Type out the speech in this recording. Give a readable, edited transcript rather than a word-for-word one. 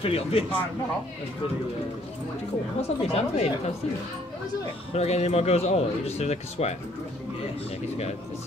Pretty obvious. That's pretty. Cool. What's obvious? I'm playing times two. Is it? We're not getting any more goes at all. You just do like a sweat. Yeah. Yeah, he's got. It's